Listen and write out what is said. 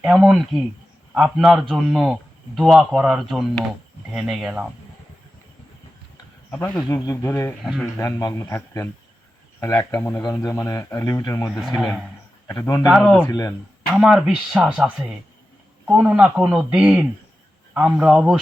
এমনকি আপনার জন্য দোয়া করার জন্য ধ্যানে গেলাম। আপনারা তো যুগ যুগ ধরে আসলে ধ্যানমগ্ন থাকতেন, তাহলে একটা মনে করেন যে মানে লিমিটের মধ্যে ছিলেন, একটা দণ্ডের মধ্যে ছিলেন। আমার বিশ্বাস আছে কোনো না কোনো দিন আমরা অবশ্যই।